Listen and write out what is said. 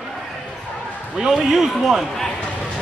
We only used one.